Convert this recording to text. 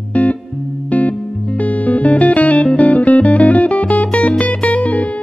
(no speech)